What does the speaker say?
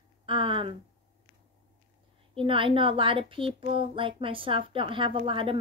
You know, I know a lot of people like myself don't have a lot of